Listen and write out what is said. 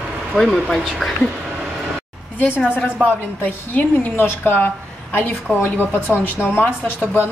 Ой, мой пальчик. Здесь у нас разбавлен тахин, немножко оливкового либо подсолнечного масла, чтобы